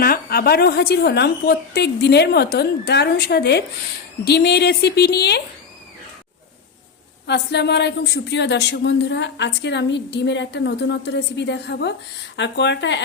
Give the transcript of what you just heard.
আবারও হাজির হলাম প্রত্যেক দিনের মতন দারুণ স্বাদের ডিমের রেসিপি নিয়ে। আসসালামু আলাইকুম সুপ্রিয় দর্শক বন্ধুরা, আজকের আমি ডিমের একটা নতুনত্ব রেসিপি দেখাবো। আর কড়াটা